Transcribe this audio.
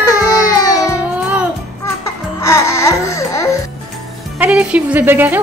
Allez les filles, vous êtes bagarrées,